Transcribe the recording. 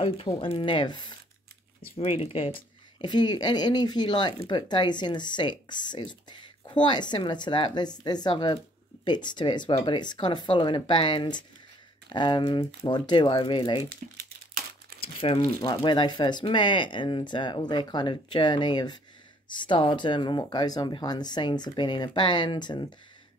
Opal and Nev. It's really good. If any of you like the book Daisy and the Six, it's quite similar to that. There's other bits to it as well, but it's kind of following a band, or a duo really, from like where they first met and all their kind of journey of stardom and what goes on behind the scenes of being in a band and